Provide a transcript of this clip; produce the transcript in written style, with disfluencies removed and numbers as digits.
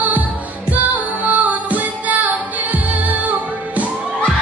Go on without you.